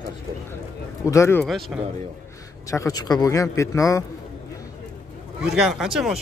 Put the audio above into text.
Удар yo'q hech qanaqa. Yo'q. Chaqa chuqa bo'lgan, пятно. Yurgani qancha mashina?